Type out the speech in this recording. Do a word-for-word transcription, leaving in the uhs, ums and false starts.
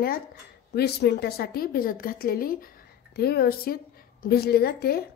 वीस मिनिटासाठी भिजत घातलेली, ते व्यवस्थित भिजले जाते.